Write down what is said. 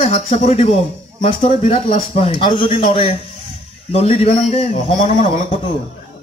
হাত চাপৰি দিব, মাষ্টৰে বিৰাট লাজ পায়। আৰু যদি নৰে? নল্লি দিবা নাংগে। সমান সমান হ'ব লাগবতো।